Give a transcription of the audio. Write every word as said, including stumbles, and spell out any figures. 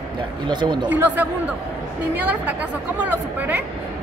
Ya, y lo segundo. Y lo segundo, mi miedo al fracaso, ¿cómo lo superé?